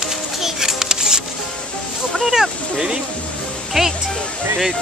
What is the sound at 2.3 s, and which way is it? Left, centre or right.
Speech, centre.